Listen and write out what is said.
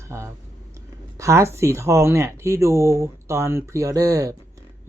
Part สีทองเนี่ยที่ดูตอน pre-order.